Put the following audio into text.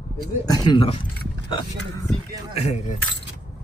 Is it? No. It's gonna sink in, huh?